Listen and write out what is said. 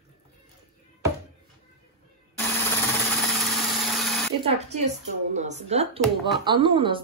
Итак, тесто у нас готово. Оно у нас